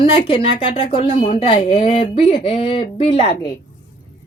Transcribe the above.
না কেনাকাটা করলে মনটা হেভি হেভি লাগে।